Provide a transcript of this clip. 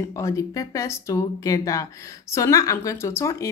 All the peppers together. So now I'm going to turn in.